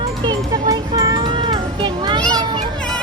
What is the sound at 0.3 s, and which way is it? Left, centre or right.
Music, centre.